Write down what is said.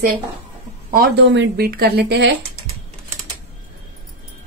और 2 minute beat कर लेते हैं।